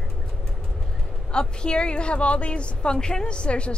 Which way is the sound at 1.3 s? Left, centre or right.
Left.